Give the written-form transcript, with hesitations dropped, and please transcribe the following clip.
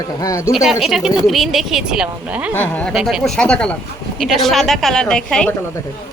হ্যাঁ, দুলটা অনেক সুন্দর, এটা কিন্তু গ্রিন দেখিয়েছিলাম আমরা। হ্যাঁ। হ্যাঁ, এখন দেখবো সাদা কালার। এটা সাদা কালার দেখাই। সাদা কালার দেখাই।